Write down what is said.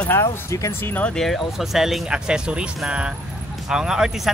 House, you can see, no, they're also selling accessories na mga artisan.